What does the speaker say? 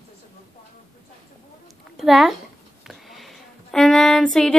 That. And then, so you